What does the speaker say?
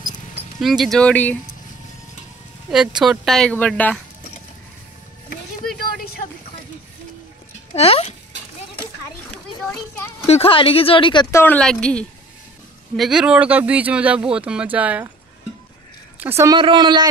इनकी जोड़ी, एक छोटा एक बड़ा। मेरी भी जोड़ी सब भिखारी की। हैं? मेरी भिखारी की भी जोड़ी से। भिखारी की जोड़ी कत्तो होण लग गई। देखिए रोड का बीच में जा बहुत मजा आया। समर रोण लाग।